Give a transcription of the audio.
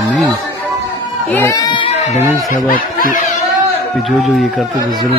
नहीं। अगर बेनज़ीर साहब आपके पे जो जो ये करते थे जुल्म।